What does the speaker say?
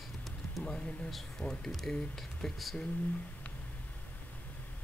Minus 48 pixel.